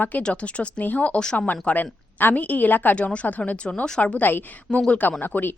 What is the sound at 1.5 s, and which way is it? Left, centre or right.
Speech, left.